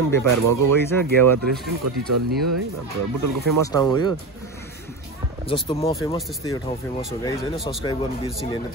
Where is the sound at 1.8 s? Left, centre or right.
Right.